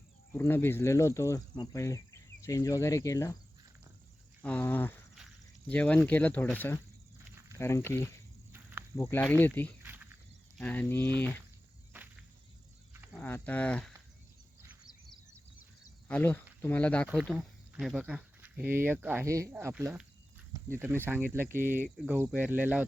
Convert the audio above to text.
पूर्ण भिजलेलो होतो. मग पहिले चेंज वगैरे केलं, जेवण केलं थोडंसं, कारण की भूक लागली होती. आणि आता आलो, तुम्हाला दाखवतो. हे बघा, हे एक आहे आपलं, जिथं मी सांगितलं की गहू पेरलेला.